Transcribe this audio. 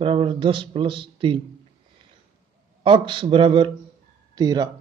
बराबर 10 plus 3, x बराबर 13।